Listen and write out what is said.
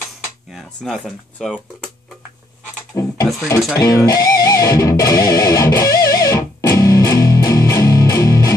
Yeah, it's nothing. So that's pretty much how you do it.